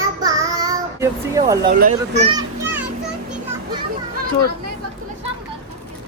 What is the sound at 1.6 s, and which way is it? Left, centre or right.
Speech, right.